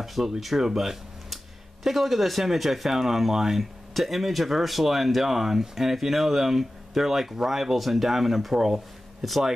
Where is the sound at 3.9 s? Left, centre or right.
Centre.